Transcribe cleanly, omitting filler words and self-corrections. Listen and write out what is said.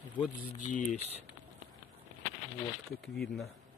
Вот здесь. Вот, как видно.